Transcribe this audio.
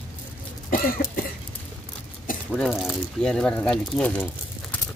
ওরে ভাই, পিয়ারে বেটার গাড়ি কি আছে?